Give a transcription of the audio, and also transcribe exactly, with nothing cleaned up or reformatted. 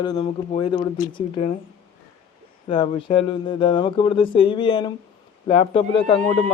നമുക്ക് പോയത് ഇവിടെ തിരിച്ച് കിട്ടുകയാണ്. ഇതാ വിശാലും. ഇതാ നമുക്ക് ഇവിടുന്ന് സേവ് ചെയ്യാനും ലാപ്ടോപ്പിലൊക്കെ അങ്ങോട്ട്.